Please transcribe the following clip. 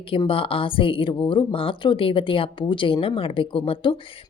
ಎಂಬ ಆಸೆ ಇರುವವರು ಮಾತೃದೇವತೆಯ ಪೂಜೆಯನ್ನು ಮಾಡಬೇಕು ಮತ್ತು.